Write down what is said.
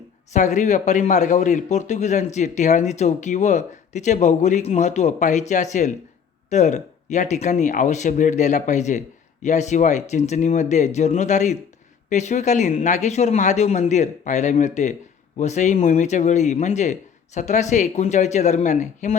सागरी व्यापारी मार्गावरील पोर्तुगीजांची टिहाळणी चौकी व तिचे भौगोलिक महत्त्व पाहायचे असेल तर या ठिकाणी अवश्य भेट द्यायला पाहिजे. याशिवाय चिंचणीमध्ये जीर्णोद्धारित पेशवेकालीन नागेश्वर महादेव मंदिर पाहायला मिळते. वसई मोहिमेच्या वेळी म्हणजे 1739च्या दरम्यान हे.